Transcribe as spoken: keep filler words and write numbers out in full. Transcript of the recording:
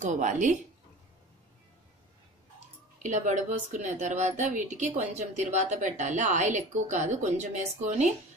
కోవాలి. ఇలా వడపోసుకున్న తర్వాత వీటికి కొంచెం తిరువాత పెట్టాలి. ఆయిల్ ఎక్కువ కాదు, కొంచెం వేసుకొని.